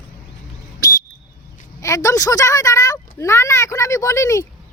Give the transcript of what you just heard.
একদম সোজা হয়ে দাঁড়াও। না না, এখন আমি বলিনি।